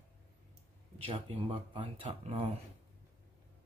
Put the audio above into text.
Drop him back on top now.